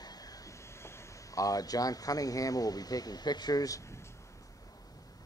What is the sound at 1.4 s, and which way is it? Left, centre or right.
Speech, left.